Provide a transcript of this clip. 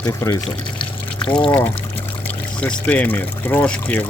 Антифризу. По системі трошки.